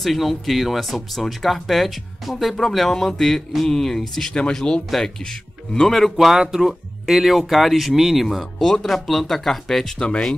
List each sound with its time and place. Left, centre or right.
0.0 s speech: centre
6.1 s speech: centre
8.3 s speech: centre
9.9 s speech: left